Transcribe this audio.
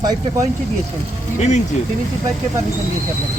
পাইপটা কয় ইঞ্চি দিয়েছেন? 3 ইঞ্চি। 3 ইঞ্চি পাইপ কে পারমিশন দিয়েছে আপনাকে?